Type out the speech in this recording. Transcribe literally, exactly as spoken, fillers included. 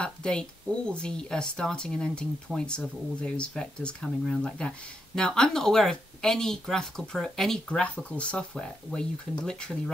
Update all the uh, starting and ending points of all those vectors coming around like that. Now, I'm not aware of any graphical pro any graphical software where you can literally